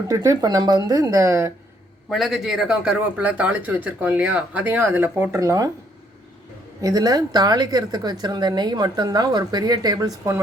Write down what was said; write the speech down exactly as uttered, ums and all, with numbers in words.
விட்டுட்டு இப்போ நம்ம வந்து இந்த மிளகு, ஜீரகம், கருவேப்பிலை தாளித்து வச்சுருக்கோம் இல்லையா, அதையும் அதில் போட்டுடலாம். இதில் தாளிக்கிறதுக்கு வச்சுருந்த நெய் மட்டும்தான் ஒரு பெரிய டேபிள் ஸ்பூன்.